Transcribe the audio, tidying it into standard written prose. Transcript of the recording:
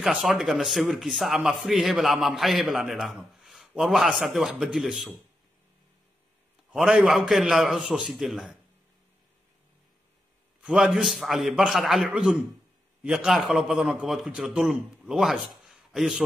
Soo dhigana sawirkiisa ama free hebel ama maxay hebel aan idhaahno. War waxaas hadday wax bedilayso, horey wax u keeni lahaa, wax usoo sideyn lahaa. Fuwaad Yuusuf Cali, Barkhad Cali Cudun iyo qaar kaloo badan oo gabood ku jira dulm lagu haysto ayay soo.